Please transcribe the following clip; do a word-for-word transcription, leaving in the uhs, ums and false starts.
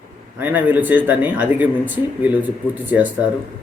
అయినా వీళ్ళు చేసి దాన్ని అధిగమించి వీళ్ళు పూర్తి చేస్తారు.